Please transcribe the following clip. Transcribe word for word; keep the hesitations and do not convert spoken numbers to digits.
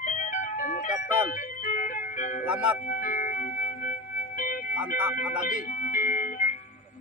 Mengucapkan selamat Panta Padagi.